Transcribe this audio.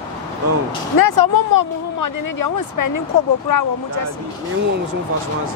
Ɔn. Na sɛ ɔmo mmɔ ɔmo ho mmɔden ne deɛ, ɔmo spending kobo koraa wɔ ɔmo jersey. Daabi, mehu ɔmo so mfa so ase.